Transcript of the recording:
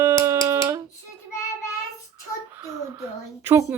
Sütü ben çok duydum. Çok.